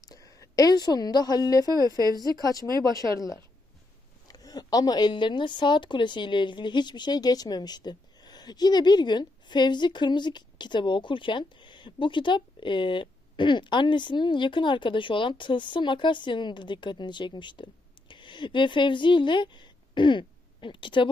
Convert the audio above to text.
En sonunda Halil Efe ve Fevzi kaçmayı başardılar. Ama ellerine Saat Kulesi ile ilgili hiçbir şey geçmemişti. Yine bir gün Fevzi Kırmızı Kitabı okurken bu kitap annesinin yakın arkadaşı olan Tılsım Akasya'nın da dikkatini çekmişti. Ve Fevzi ile kitabı